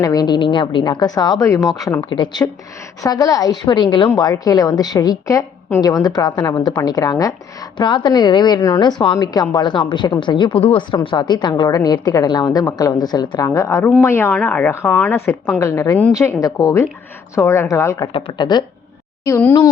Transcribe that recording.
வேண்டினீங்க அப்படின்னாக்கா சாப விமோக்ஷனம் கிடைச்சு சகல ஐஸ்வர்யங்களும் வாழ்க்கையில் வந்து செழிக்க இங்கே வந்து பிரார்த்தனை வந்து பண்ணிக்கிறாங்க. பிரார்த்தனை நிறைவேறணும்னு சுவாமிக்கு அம்பாளுக்கும் அபிஷேகம் செஞ்சு புது வஸ்திரம் சாத்தி தங்களோட நேர்த்தி கடனை வந்து மக்களை வந்து செலுத்துகிறாங்க. அருமையான அழகான சிற்பங்கள் நிறைஞ்ச இந்த கோவில் சோழர்களால் கட்டப்பட்டது. இன்னும்.